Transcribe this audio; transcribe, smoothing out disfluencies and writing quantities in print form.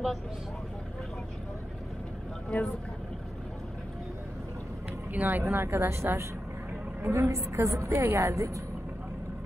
Batmış. Yazık. Günaydın arkadaşlar. Bugün biz Kazıklı'ya geldik.